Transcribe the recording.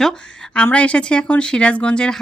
আমরা এসেছি এখন সিরাজগঞ্জের।